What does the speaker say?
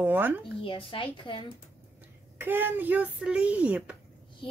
Yes, I can. Can you sleep?